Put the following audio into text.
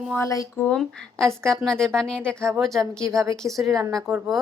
আলাইকুম। আজকে আপনাদের বানিয়ে দেখাবো যে আমি কিভাবে খিচুড়ি রান্না করব।